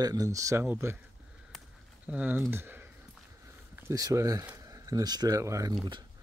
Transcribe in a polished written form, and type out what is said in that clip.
And Selby, and this way in a straight line would